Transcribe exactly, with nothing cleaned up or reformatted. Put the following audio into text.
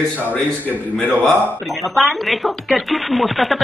Sabréis que primero va... Primero pan, rejo, ketchup, mostaza.